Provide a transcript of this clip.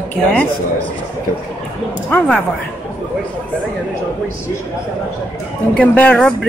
Ok. On va voir. Donc une belle robe.